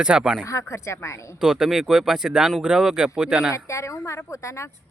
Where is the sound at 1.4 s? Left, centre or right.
Centre.